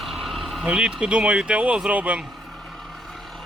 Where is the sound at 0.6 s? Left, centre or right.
Centre.